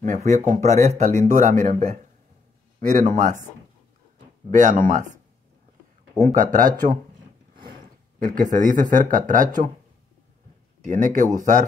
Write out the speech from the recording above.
Me fui a comprar esta lindura, miren, ve. Miren nomás. Vea nomás. Un catracho. El que se dice ser catracho tiene que usar